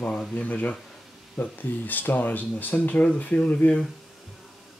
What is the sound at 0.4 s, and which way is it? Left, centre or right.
Speech, left.